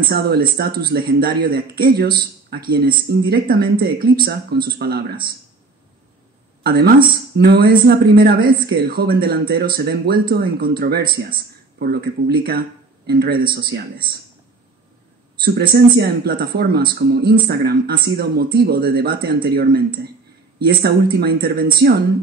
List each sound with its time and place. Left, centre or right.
0.1 s speech: right
6.6 s speech: right
15.7 s speech: right